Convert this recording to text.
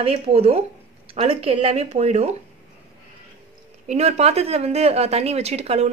போதும், அழுக்கு எல்லாமே போயிடும். இன்னொரு பாத்திரத்தில் வந்து தண்ணி வச்சுட்டு கழுவுனா.